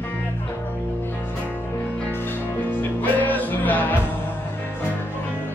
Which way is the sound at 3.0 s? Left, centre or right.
Left.